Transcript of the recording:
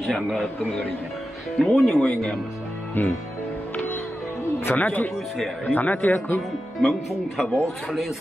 向个跟个里向，我认为应该没啥。 前两天，前两天还可以。 门封脱，勿好出来。